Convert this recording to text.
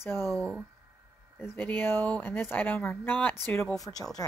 So this video and this item are not suitable for children.